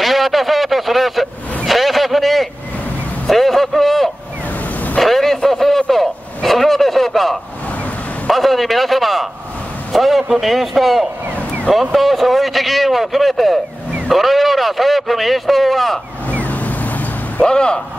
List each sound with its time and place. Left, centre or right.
0.0 s a sound: centre
4.9 s vehicle: centre
8.3 s a sound: centre
14.0 s speech: centre
16.3 s vehicle: left
17.4 s speech: centre